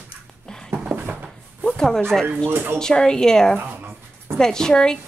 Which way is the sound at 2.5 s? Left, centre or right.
Right.